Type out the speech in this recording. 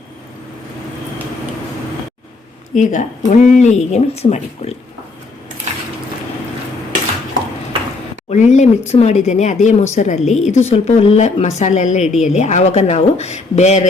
ಈಗ ಒಳ್ಳೆ ಹೀಗೆ ಮಿಕ್ಸ್ ಮಾಡಿಕೊಳ್ಳಿ. ಒಳ್ಳೆ ಮಿಕ್ಸ್ ಮಾಡಿದ್ದೇನೆ ಅದೇ ಮೊಸರಲ್ಲಿ. ಇದು ಸ್ವಲ್ಪ ಒಳ್ಳೆ ಮಸಾಲೆ ಎಲ್ಲ ಹಿಡಿಯಲಿ. ಆವಾಗ ನಾವು ಬೇರೆ.